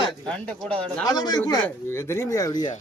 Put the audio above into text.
ரெண்டு கூட. தெரியுமையா அப்படியா?